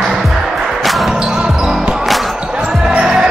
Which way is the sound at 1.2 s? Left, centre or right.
Centre.